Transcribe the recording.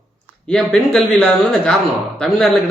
ஏன் பெண் கல்வி இல்லாதனால காரணம். தமிழ்நாட்டில்.